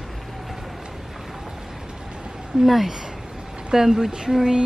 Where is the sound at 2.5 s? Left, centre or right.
Centre.